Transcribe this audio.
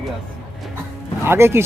আগে কি?